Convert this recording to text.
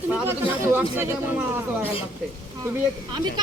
पण आता तुम्ही असं वागताय त्यामुळे मला असं वागायला लागतंय. तुम्ही एक आम्ही.